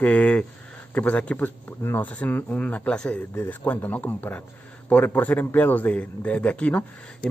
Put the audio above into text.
Que pues aquí pues nos hacen una clase de descuento, ¿no? Como por ser empleados de aquí, ¿no? Y